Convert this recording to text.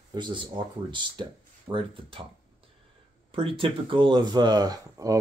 There's this awkward step right at the top. Pretty typical of